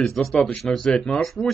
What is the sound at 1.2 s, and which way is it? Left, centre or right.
Speech, centre.